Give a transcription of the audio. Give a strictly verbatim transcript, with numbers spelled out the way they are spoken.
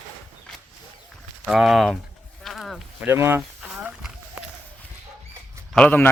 હા, મજામાં? હાલો તમને.